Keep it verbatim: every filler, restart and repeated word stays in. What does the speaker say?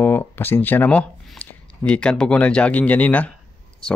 Pasensya na mo. Gikan po ko na jogging ganina. So